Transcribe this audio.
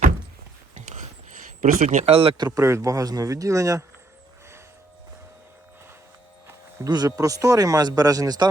Присутній електропривід багажного відділення. Дуже просторий, має збережений стан.